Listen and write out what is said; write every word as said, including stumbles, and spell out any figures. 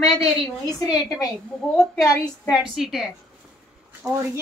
मैं दे रही हूँ इस रेट में। बहुत प्यारी बेडशीट है। और ये।